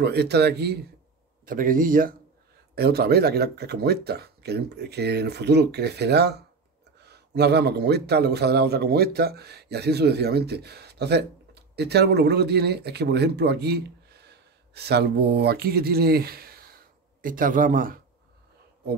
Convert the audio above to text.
Esta de aquí, esta pequeñilla, es otra vela que es como esta, que en el futuro crecerá una rama como esta, luego saldrá otra como esta, y así sucesivamente. Entonces, este árbol lo bueno que tiene es que, por ejemplo, aquí, salvo aquí que tiene esta rama, o